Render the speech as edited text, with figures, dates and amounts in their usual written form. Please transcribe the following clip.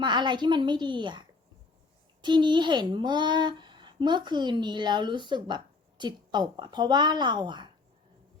มาอะไรที่มันไม่ดีอ่ะ ทีนี้เห็นเมื่อคืนนี้แล้วรู้สึกแบบจิตตกอ่ะ เพราะว่าเราอ่ะ